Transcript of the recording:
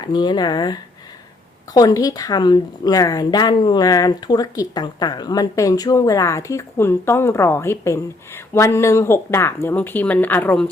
นี้นะ คนที่ทำงานด้านงานธุรกิจต่างๆ มันเป็นช่วงเวลาที่คุณต้องรอให้เป็น วันหนึ่งหกดาบเนี่ยบางทีมันอารมณ์